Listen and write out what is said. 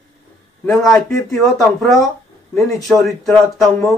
Nwng IPFT o tongphro nini choritro tongmung.